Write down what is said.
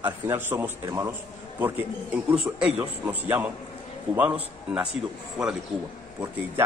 Al final somos hermanos, porque incluso ellos nos llaman cubanos nacidos fuera de Cuba, porque ya.